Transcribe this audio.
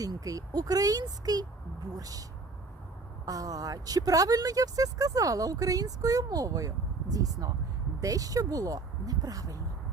Український борщ. А чи правильно я все сказала українською мовою? Дійсно, дещо було неправильно.